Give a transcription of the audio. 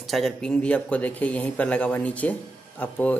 Charger pin भी आपको देखिए यहीं पर लगा हुआ नीचे, आपको।